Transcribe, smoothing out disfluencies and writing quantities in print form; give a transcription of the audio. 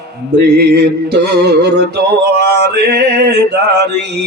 মৃত্যুর দুয়ারে দাঁড়িয়ে।